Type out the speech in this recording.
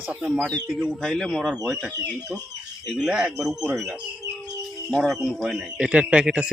আপনার মাটির থেকে উঠাইলে মরার ভয় থাকে, কিন্তু এগুলা একবার উপরের গাছ, মরার কোনো ভয় নাই। এটার প্যাকেট আছে।